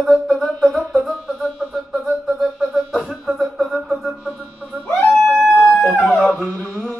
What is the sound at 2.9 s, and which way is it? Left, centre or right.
Music, centre.